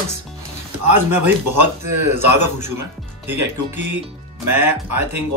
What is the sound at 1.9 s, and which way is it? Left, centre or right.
Speech, left.